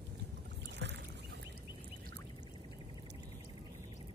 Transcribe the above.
(no speech)